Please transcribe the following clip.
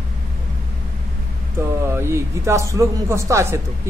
তো এই গীতার শ্লোক মুখস্থ আছে তো? কি?